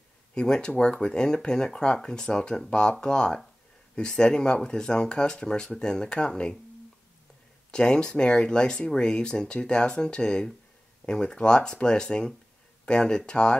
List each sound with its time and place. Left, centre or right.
0.3 s speech: centre
7.7 s speech: centre